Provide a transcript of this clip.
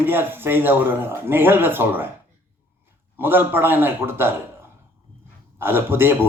எம்ஜிஆர் செய்த ஒரு நிகழ்வை சொல்கிறேன். முதல் படம் எனக்கு கொடுத்தாரு, அது புதிய பூமி.